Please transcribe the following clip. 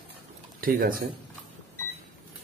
ঠিক আছে।